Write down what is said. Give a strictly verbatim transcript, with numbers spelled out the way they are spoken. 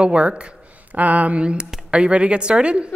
Work. Um, are you ready to get started?